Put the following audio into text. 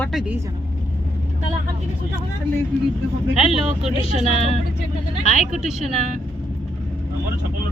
Hello কুটুসোনা, high কুটুসোনা।